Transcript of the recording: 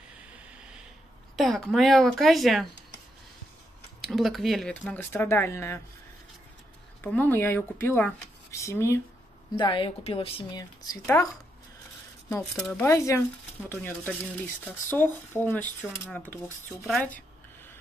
Так, моя алоказия Black Velvet многострадальная. По-моему, я ее купила в 7... Да, я ее купила в 7 цветах. На оптовой базе. Вот у нее тут один лист отсох полностью. Надо будет его, кстати, убрать.